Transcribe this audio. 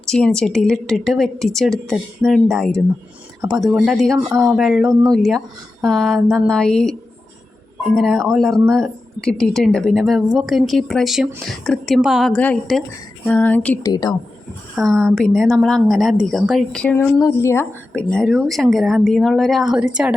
ചീനച്ചട്ടിയിലിട്ടിട്ട് വറ്റിച്ചെടുത്തിട്ടുണ്ടായിരുന്നു. അപ്പോൾ അതുകൊണ്ടധികം വെള്ളമൊന്നുമില്ല, നന്നായി ഇങ്ങനെ ഒലർന്ന് കിട്ടിയിട്ടുണ്ട്. പിന്നെ വെവ്വൊക്കെ എനിക്ക് ഇപ്രാവശ്യം കൃത്യം പാകമായിട്ട് കിട്ടി കേട്ടോ. പിന്നെ നമ്മളങ്ങനെ അധികം കഴിക്കലൊന്നുമില്ല. പിന്നെ ഒരു ശങ്കരാന്തി എന്നുള്ളൊരു ആ ഒരു ചടങ്ങ്.